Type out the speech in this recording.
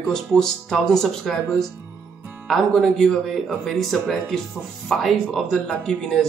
Because post 1000 subscribers, I'm gonna give away a very surprise gift for 5 of the lucky winners.